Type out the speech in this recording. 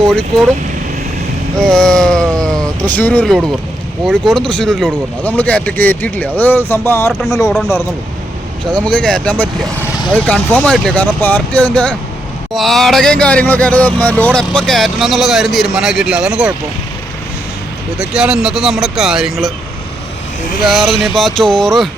കോഴിക്കോടും തൃശ്ശൂരും ഒരു ലോഡ് പറഞ്ഞു. കോഴിക്കോടും തൃശ്ശൂരും ഒരു ലോഡ് പറഞ്ഞു. അത് നമ്മൾ കയറ്റിയിട്ടില്ല. അത് സംഭവം 6 ടണ്ണ് ലോഡ് ഉണ്ടായിരുന്നുള്ളൂ. പക്ഷെ അത് നമുക്ക് കയറ്റാൻ പറ്റില്ല. അത് കൺഫേം ആയിട്ടില്ല. കാരണം പാർട്ടി അതിന്റെ വാടകയും കാര്യങ്ങളൊക്കെ ആയിട്ട് ലോഡ് എപ്പോൾ കയറ്റണം എന്നുള്ള കാര്യം തീരുമാനമാക്കിയിട്ടില്ല. അതാണ് കുഴപ്പം. ഇതൊക്കെയാണ് ഇന്നത്തെ നമ്മുടെ കാര്യങ്ങൾ. ഇനി വേറെ ഇനിയിപ്പോൾ ആ ചോറ്.